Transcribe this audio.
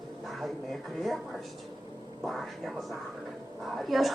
Тайная крепость. Башня Мзарк. Я ж.